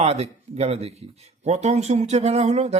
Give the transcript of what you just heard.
গেল দেখি কত অংশ মুছে ফেলা হলো।